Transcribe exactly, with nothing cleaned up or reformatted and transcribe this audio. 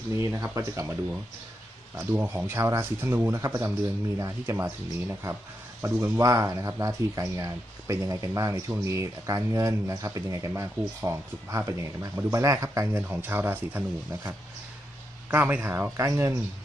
นี้นะครับก็จะกลับมาดู ดวงของชาวราศีธนูนะครับ ประจำเดือนมีนาที่จะมาถึงนี้นะครับ มาดูกันว่านะครับหน้าที่การงานเป็นยังไงกันบ้างในช่วงนี้ การเงินนะครับเป็นยังไงกันบ้างคู่ครองสุขภาพเป็นยังไงกันบ้างมาดูใบแรกครับการเงินของชาวราศีธนูนะครับ เก้าไม้เท้าการเงิน